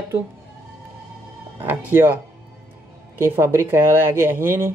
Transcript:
Aqui, ó. Quem fabrica ela é a Guerrini.